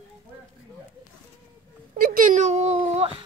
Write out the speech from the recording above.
بدي نروح.